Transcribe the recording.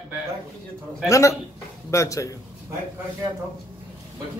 ना ना, बैग चाहिए। बैग करके तो।